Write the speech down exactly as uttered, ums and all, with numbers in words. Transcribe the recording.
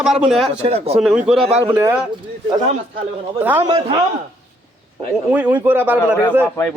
পারবো না, শোনে, উই করে পারবো না। থাম থাম ভাই, থাম। উই উই করে পারবো না, ঠিক আছে?